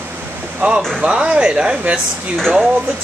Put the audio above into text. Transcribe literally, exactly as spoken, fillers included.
Alright, I rescued all the